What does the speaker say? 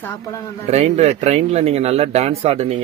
ட்ரெயின்ல நீங்க நல்லா டான்ஸ் ஆடுனீங்க.